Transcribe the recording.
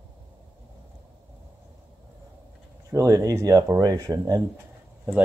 It's really an easy operation, and as I